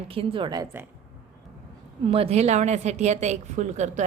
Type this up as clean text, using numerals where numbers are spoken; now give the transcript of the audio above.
आणखीन जोडायचा आहे. मध्ये लावण्यासाठी आता एक फूल करतो.